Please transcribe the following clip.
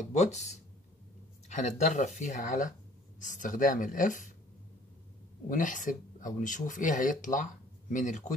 Outputs هنتدرب فيها على استخدام ال if ونحسب أو نشوف إيه هيطلع من الكود.